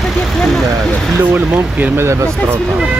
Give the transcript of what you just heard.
لا لا، في الأول ممكن، ما دابا c'est trop tard.